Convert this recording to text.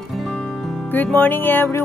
Good morning, everyone.